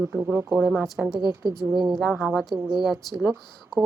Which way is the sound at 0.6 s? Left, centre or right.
Right.